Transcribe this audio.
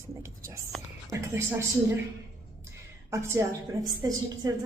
Gideceğiz. Arkadaşlar, şimdi akciğer grafisi de çektirdim.